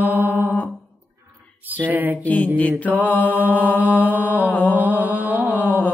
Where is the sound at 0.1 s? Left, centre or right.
Right.